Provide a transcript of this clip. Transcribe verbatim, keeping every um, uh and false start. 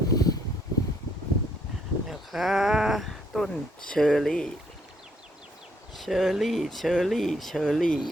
นะคะต้นเชอร์รี่ เชอร์รี่ เชอร์รี่ เชอร์รี่